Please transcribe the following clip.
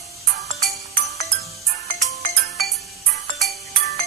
(no speech)